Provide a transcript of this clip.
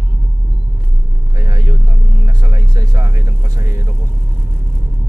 Kaya yun ang nasalaysay sa akin ng pasahero ko.